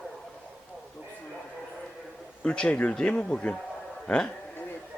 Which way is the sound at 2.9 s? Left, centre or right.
Centre.